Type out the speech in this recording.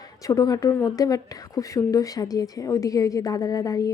ছোটোখাটোর মধ্যে, বাট খুব সুন্দর সাজিয়েছে। ওইদিকে ওই যে দাদারা দাঁড়িয়ে।